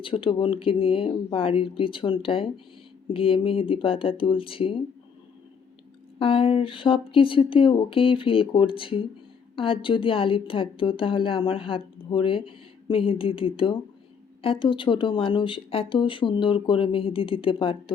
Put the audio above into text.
ছোট বোনকে নিয়ে বাড়ির পিছনটায় গিয়ে মেহেদি পাতা তুলছি, আর সব কিছুতে ওকেই ফিল করছি। আজ যদি আলিফ থাকতো তাহলে আমার হাত ভরে মেহেদি দিত। এত ছোট মানুষ এত সুন্দর করে মেহেদি দিতে পারতো।